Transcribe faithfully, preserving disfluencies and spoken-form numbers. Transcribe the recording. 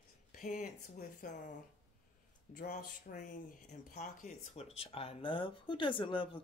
Pants with uh, drawstring and pockets, which I love. Who doesn't love a